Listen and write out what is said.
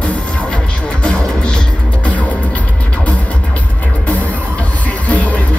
Ritual madness.